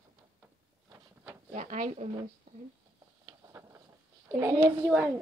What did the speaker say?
Yeah, I'm almost done. If any of you are